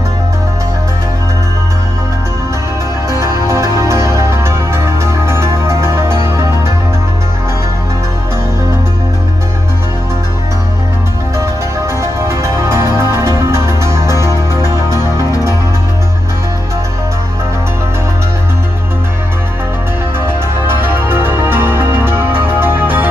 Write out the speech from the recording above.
(no speech)